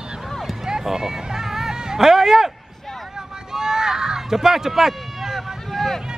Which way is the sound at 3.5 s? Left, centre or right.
Centre.